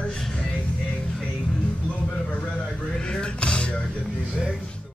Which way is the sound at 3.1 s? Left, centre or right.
Left.